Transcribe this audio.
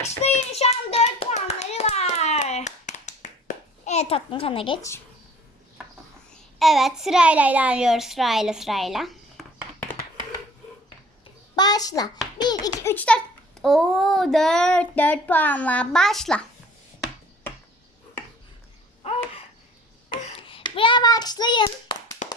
Alkışlayın, şu an 4 puanları var. Evet tatlım, sana geç. Evet, sırayla ilerliyoruz, sırayla sırayla. Başla. 1, 2, 3, 4. Oo, 4, 4 puanla başla. Bravo, alkışlayın.